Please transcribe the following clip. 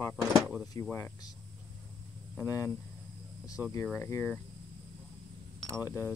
Pop right out with a few whacks. And then this little gear right here, all it does